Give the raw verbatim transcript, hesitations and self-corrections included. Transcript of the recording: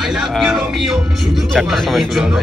চারটার সময় শুরু হবে।